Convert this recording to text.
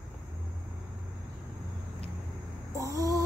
Oh.